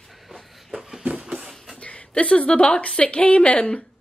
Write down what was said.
This is the box it came in.